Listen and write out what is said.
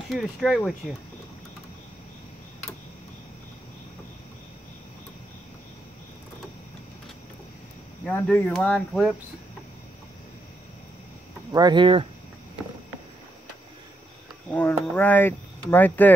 Shoot it straight with you. You undo your line clips right here. One right there.